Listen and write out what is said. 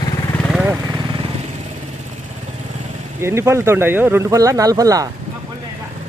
ఎన్ని పళ్ళతో ఉన్నాయో? రెండు పళ్ళ, నాలుగు పళ్ళ?